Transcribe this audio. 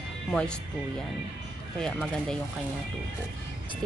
Moist po yan. Kaya maganda yung kanyang tubo.